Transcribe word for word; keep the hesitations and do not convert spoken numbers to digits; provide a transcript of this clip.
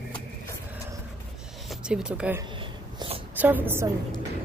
See if it's okay. Sorry for the sun.